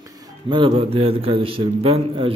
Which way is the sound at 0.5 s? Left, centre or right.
Right.